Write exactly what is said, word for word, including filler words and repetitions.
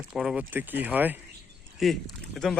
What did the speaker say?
পরবর্তী কি হয় কি একদম।